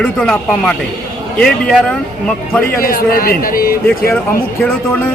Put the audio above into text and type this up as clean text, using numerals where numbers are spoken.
ખેડૂતોને આપવા માટે એ બિયારણ મગફળી અને સોયાબીન એ અમુક ખેડૂતોને.